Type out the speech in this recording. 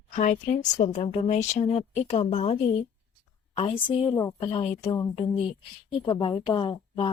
Hi friends, welcome to my channel. ఇక బాగి ICU లోపల అయితే ఉంటుంది. ఇక బయట.